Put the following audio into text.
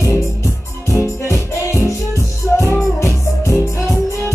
The ancient souls.